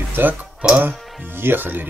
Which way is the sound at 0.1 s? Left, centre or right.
Right.